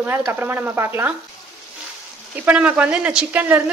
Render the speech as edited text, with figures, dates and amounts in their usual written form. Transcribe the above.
அதுக்கப்புறமா நம்ம பார்க்கலாம். இப்போ நமக்கு வந்து இந்த சிக்கன்லேருந்து